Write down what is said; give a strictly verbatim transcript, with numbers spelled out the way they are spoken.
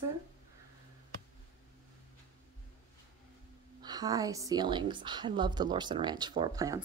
High ceilings. I love the Lorson Ranch floor plans.